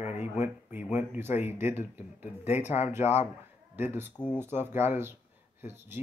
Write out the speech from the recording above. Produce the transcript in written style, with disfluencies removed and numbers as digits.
And he went. You say he did the daytime job, did the school stuff, got his